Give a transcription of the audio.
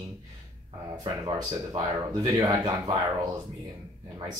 A friend of ours said the video had gone viral of me and my